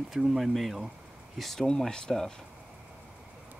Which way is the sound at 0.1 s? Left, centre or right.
Centre.